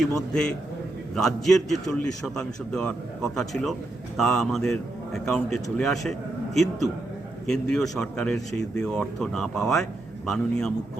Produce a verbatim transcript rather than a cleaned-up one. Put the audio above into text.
ইতিমধ্যে রাজ্যের যে চল্লিশ শতাংশ দেওয়ার কথা ছিল তা আমাদের অ্যাকাউন্টে চলে আসে, কিন্তু কেন্দ্রীয় সরকারের সেই দেওয়া অর্থ না পাওয়ায় মাননীয় মুখ্য।